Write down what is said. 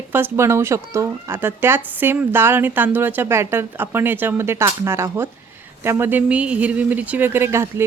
Breakfast बनवू शकतो. आता त्याच सेम डाळ आणि तांदूळाच्या बॅटर आपण याच्यामध्ये टाकणार आहोत. त्यामध्ये मी हिरवी मिरची वगैरे घातली.